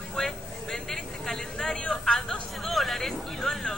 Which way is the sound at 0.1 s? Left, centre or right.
Centre.